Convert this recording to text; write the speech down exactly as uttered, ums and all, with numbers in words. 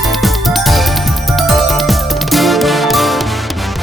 (no speech)